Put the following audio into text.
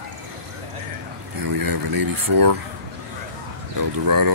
And we have an 84 Eldorado.